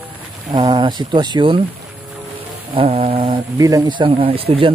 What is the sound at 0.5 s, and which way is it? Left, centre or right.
Speech, centre.